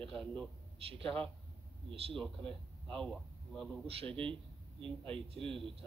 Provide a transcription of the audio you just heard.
Yaqaano shikaha iyo sidoo kale dhaawac lalagu sheegay in ay tiradeedu tahay.